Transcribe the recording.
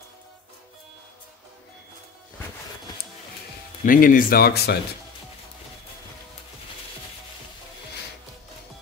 Manganese dioxide.